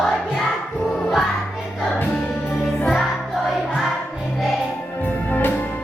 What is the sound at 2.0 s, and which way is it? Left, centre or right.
Music, left.